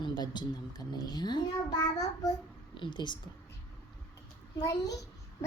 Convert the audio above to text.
బజ్జుందాం కన్నయ్య. తీసుకో. మళ్ళీ.